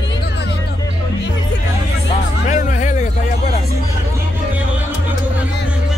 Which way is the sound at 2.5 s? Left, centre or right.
Left.